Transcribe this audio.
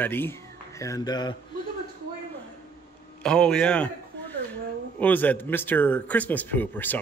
Ready. And look at the toilet. Oh, yeah. What was that? Mr. Christmas Poop or something.